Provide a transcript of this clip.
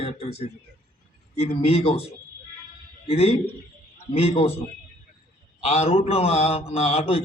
ఇది మీకు అవసరం, ఇది మీకు అవసరం. ఆ రూట్లో నా ఆటో.